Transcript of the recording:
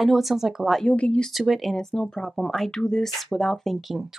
I know it sounds like a lot. You'll get used to it and it's no problem. I do this without thinking.